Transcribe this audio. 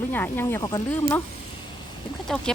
รือหญ้าอิหยังเนี่ย ข้อยก็ลืมเนาะ เห็นเขาเจ้าเก็บ